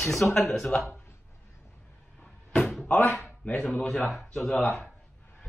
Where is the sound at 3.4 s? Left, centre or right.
Left.